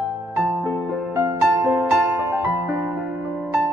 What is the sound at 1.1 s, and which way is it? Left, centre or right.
Music, right.